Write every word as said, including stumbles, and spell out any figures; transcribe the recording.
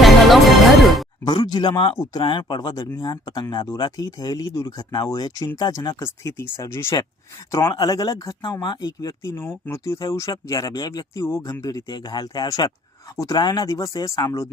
Channel of Bharuch. Bharuch જિલ્લામાં ઉત્તરાયણ પર્વ દરમિયાન પતંગના દોરાથી થયેલી દુર્ઘટનાઓએ ચિંતાજનક સ્થિતિ સર્જી છે. ત્રણ અલગ અલગ ઘટનાઓમાં એક વ્યક્તિનું મૃત્યુ થયું છે, જ્યારે બે વ્યક્તિઓ ગંભીર રીતે ઘાયલ થયા છે. ઉત્તરાયણના દિવસે સામલોદ.